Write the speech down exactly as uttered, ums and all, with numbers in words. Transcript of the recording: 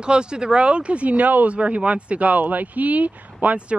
Close to the road because he knows where he wants to go. Like, he wants to